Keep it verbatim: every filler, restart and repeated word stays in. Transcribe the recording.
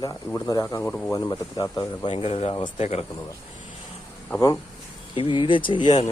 ഇവിടുന്ന് ഒരാൾക്ക് അങ്ങോട്ട് പോകാനും പറ്റത്തില്ലാത്ത ഭയങ്കര ഒരു അവസ്ഥയാണ് കിടക്കുന്നത്. അപ്പം ഈ വീഡിയോ ചെയ്യാൻ.